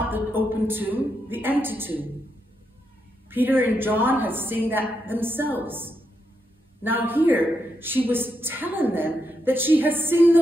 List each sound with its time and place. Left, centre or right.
0.0 s a woman's voice: centre
3.3 s a woman's voice: centre